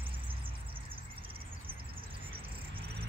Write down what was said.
(no speech)